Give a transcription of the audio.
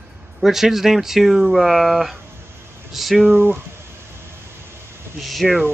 We're going to change his name to Su Zhu.